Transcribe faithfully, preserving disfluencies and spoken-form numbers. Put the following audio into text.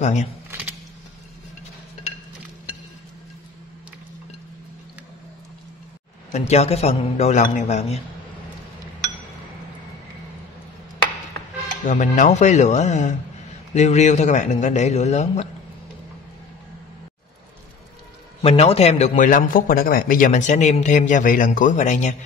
Vào nha. Mình cho cái phần đồ lòng này vào nha. Rồi mình nấu với lửa liu riu thôi các bạn, đừng có để lửa lớn quá. Mình nấu thêm được mười lăm phút rồi đó các bạn. Bây giờ mình sẽ nêm thêm gia vị lần cuối vào đây nha.